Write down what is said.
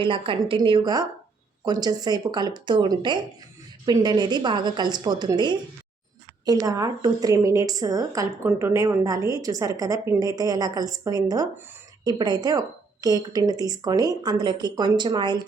ఇలా కంటిన్యూగా కొంచెం సేపు కలుపుతూ ఉంటే పిండి అనేది బాగా కలిసిపోతుంది. ఇలా 2-3 మినిట్స్ కలుపుకుంటూనే ఉండాలి. చూసారు కదా పిండి అయితే ఎలా కలిసిపోయిందో. ఇప్పుడైతే ఒక కేక్ టిన్ను తీసుకొని అందులోకి కొంచెం ఆయిల్.